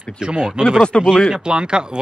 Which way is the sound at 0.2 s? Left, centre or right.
Right.